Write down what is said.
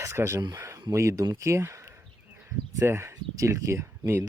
Скажімо, мої думки. Це тільки мій.